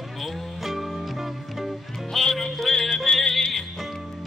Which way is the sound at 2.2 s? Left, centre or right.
Centre.